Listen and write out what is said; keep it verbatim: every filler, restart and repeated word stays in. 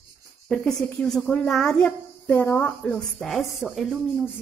Perché si è chiuso con l'aria, però lo stesso è luminosissimo.